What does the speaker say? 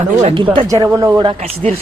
నాకు ఇంత జ్వరం ఉన్నా కూడా కసి.